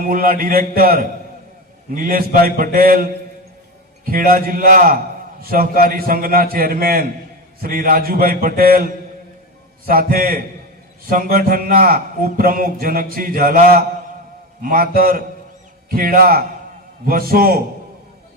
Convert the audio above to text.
અમૂલના director નિલેશભાઈ પટેલ, ખેડા જિલ્લા સહકારી સંઘના ચેરમેન શ્રી રાજુભાઈ પટેલ, સાથે સંગઠનના ઉપપ્રમુખ જનકસિંહ ઝાલા, માતર, ખેડા, વસો.